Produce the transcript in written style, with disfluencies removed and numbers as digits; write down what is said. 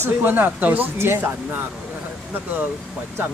是棍仔，都是雨伞呐，那个拐杖。